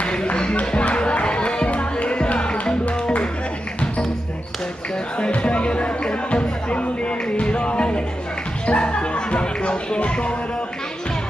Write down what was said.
Stack, stack, stack, stack, stack it up and I'm spending it all. Throw, throw, throw, throw, throw it up.